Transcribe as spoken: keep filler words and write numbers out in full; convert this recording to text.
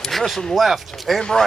You're missing left. Aim right.